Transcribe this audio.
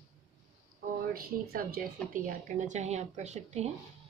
और स्लीव्स आप जैसे तैयार करना चाहें आप कर सकते हैं।